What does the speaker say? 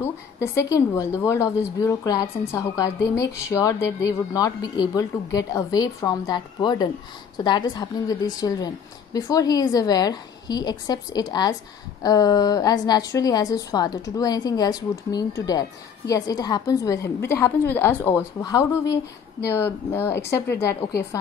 To the second world, the world of these bureaucrats and sahukar. They make sure that they would not be able to get away from that burden. So that is happening with these children. Before he is aware, he accepts it as naturally as his father. To do anything else would mean to death. Yes, it happens with him. It happens with us also. How do we accept it that, okay, fine.